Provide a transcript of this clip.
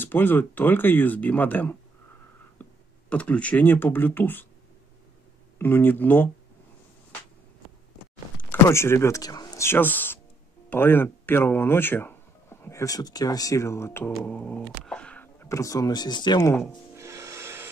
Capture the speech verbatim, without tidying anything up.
Использовать только ю эс би модем. Подключение по Bluetooth. Ну не дно. Короче, ребятки, сейчас половина первого ночи. Я все-таки осилил эту операционную систему.